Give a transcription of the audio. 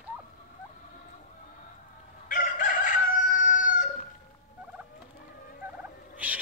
(no speech)